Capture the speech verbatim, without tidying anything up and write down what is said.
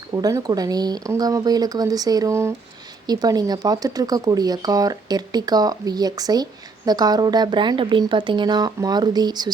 உடனுக்குடனே உங்கள் மொபைலுக்கு வந்து சேரும். இப்போ நீங்கள் பார்த்துட்ருக்கக்கூடிய கார் எர்டிகா விஎக்ஸ்ஐ. இந்த காரோட பிராண்ட் அப்படின்னு பார்த்தீங்கன்னா மாருதி.